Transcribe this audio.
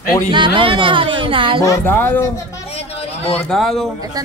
Original, original. Bordado. Bordado.